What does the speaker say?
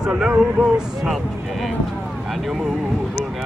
A noble subject, and your mood will never.